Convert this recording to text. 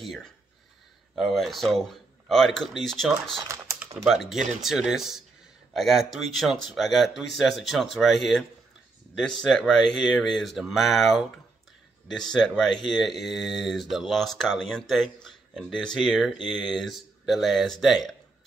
Here. All right, so I already cooked these chunks. We're about to get into this. I got three chunks. I got three sets of chunks right here. This set right here is the mild. This set right here is the Los Caliente. And this here is the last dab.